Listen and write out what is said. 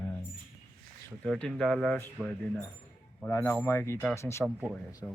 Ayan. So $13 pwede na. Wala na akong makikita kasing 10 eh. So